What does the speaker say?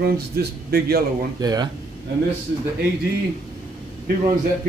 Runs this big yellow one. Yeah. And this is the AD. He runs that.